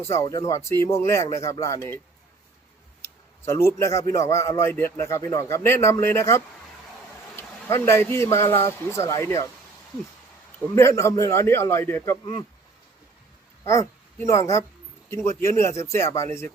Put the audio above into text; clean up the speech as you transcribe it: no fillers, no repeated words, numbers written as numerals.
เช้าจนหอด4 โมงแลงนะครับร้านนี้ สรุปนะครับ พี่น้องว่าอร่อยเด็ดนะครับ พี่น้องครับแนะนำเลยนะครับ ท่านใดที่มาราศีสไลด์เนี่ย ผมแนะนำเลยร้านนี้อร่อยเด็ดครับ อ่ะพี่น้องครับ กินก๋วยเตี๋ยวเนื้อแซ่บๆบานนี้สิ